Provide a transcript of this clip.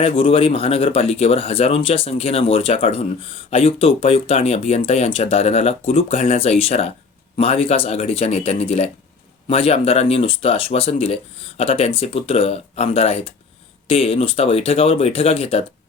गुरुवारी महानगरपालिकेवर हजारोंच्या संख्येनं मोर्चा काढून आयुक्त, उपायुक्त आणि अभियंता यांच्या दालनाला कुलूप घालण्याचा इशारा महाविकास आघाडीच्या नेत्यांनी दिलाय. माजी आमदारांनी नुसतं आश्वासन दिले, आता त्यांचे पुत्र आमदार आहेत, ते नुसता बैठकावर बैठका घेतात.